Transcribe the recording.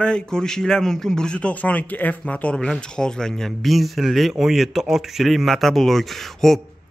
Ko'rishinglar mumkin, 192 F motor bilan jihozlangan, benzinli 17 ot kuchli motoblok. Xo'p.